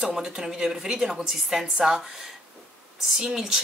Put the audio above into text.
Come ho detto nel video preferiti, è una consistenza simil.